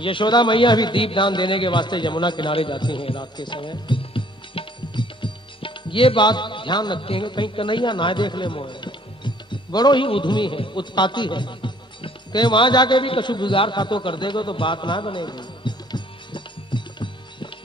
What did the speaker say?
यशोदा मैया भी दीपदान देने के वास्ते यमुना किनारे जाती हैं रात के समय। ये बात ध्यान रखते हैं कहीं कन्हैया ना देख ले मोहे, बड़ो ही उधमी है, उत्पाती है, कहीं वहां जाके भी कछु बिगाड़ खातो कर देगा तो बात ना बनेगी।